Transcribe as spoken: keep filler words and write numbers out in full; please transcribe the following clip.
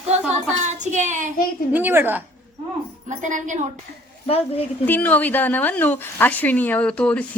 ಸ್ವಲ್ಪ ಆಚೆಗೆ. ನಿಂಗೆ ಬೇಡವಾ? ಮತ್ತೆ ನನ್ಗೇನು ಹೊಟ್ಟೆ. ತಿನ್ನುವ ವಿಧಾನವನ್ನು ಅಶ್ವಿನಿ ಅವರು ತೋರಿಸಿ.